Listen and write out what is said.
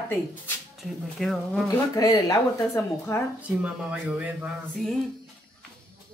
Sí, me quedo, mamá. Porque va a caer el agua, te vas a mojar. Sí, mamá, va a llover, va. Sí.